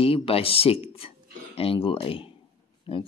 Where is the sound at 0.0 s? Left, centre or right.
Left.